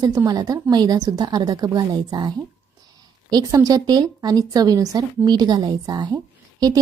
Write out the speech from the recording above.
तुम्हाला तर मैदासुद्धा अर्धा कप घालायचा आहे. 1 चमचा तेल आणि चवीनुसार मीठ घालायचं आहे. हे तेल.